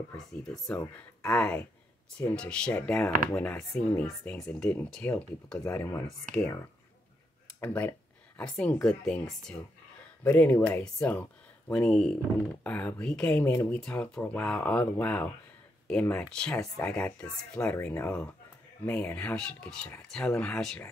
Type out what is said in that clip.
Perceive it. So I tend to shut down when I seen these things and didn't tell people because I didn't want to scare them. But I've seen good things too. But anyway, so when he came in and we talked for a while, all the while in my chest, I got this fluttering. Oh man, how should I tell him? How should I